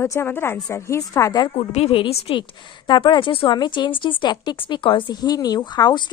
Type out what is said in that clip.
হচ্ছে আমাদের answer, his father could be very strict. তারপর আছে Swami changed his tactics because he knew how.